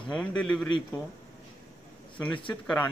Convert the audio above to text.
Home delivery को सुनिश्चित कराने।